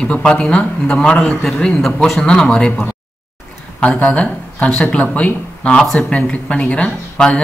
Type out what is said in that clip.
இப்போ பார்த்தீங்கன்னா இந்த மாடலில் தெரியுற இந்த போர்ஷன் தான் நம்ம வரைய போகிறோம். அதுக்காக கன்ஸ்ட்ரக்டில் போய் நான் offset plane click பண்ணிக்கிறேன். பார்த்தீங்கன்னா.